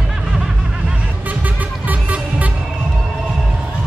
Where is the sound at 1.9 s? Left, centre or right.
Right.